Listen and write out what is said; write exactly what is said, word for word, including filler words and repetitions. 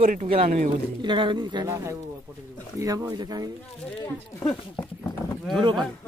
କରି ଟୁକେଲ ଆନମି ବୋଲଛି। ଏଇଟା କାଁ? ଏଇଟା ଏଇଟା କାଁ? ଧୁରପାଲି।